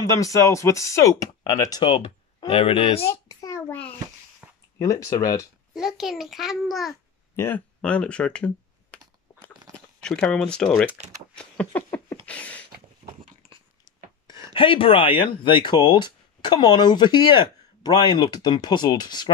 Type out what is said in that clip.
Themselves with soap and a tub. There it is. My lips are red. Your lips are red. Look in the camera. Yeah, my lips are red too. Should we carry on with the story? Hey, Brian, they called. Come on over here. Brian looked at them puzzled.